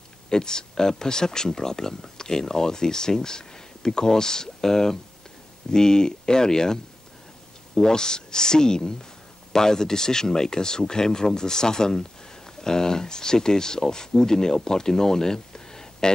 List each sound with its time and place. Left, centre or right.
0.3 s speech: left